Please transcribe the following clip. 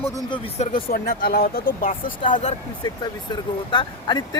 मधून जो विसर्ग सोडण्यात आला होता तो 62,000 क्युसेकचा विसर्ग होता आणि ते.